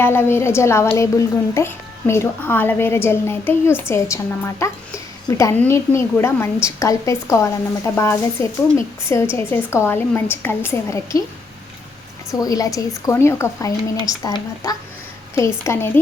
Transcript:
Aloe vera gel అవైలబుల్గా ఉంటే మీరు అలోవెరా జెల్ని అయితే యూస్ చేయొచ్చు అన్నమాట. వీటన్నిటిని కూడా మంచి కలిపేసుకోవాలన్నమాట. బాగా సేపు మిక్స్ చేసేసుకోవాలి మంచి కలిసే వరకు. సో ఇలా చేసుకొని ఒక 5 మినిట్స్ తర్వాత ఫేస్కి అనేది.